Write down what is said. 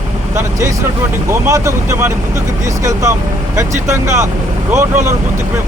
తను చేసినటువంటి గోమాత ఉద్యమాన్ని ముందుకు తీసుకెళ్తాం. ఖచ్చితంగా రోడ్ రోలర్ గుర్తుకు మేము.